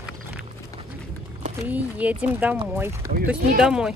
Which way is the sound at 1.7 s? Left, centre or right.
Centre.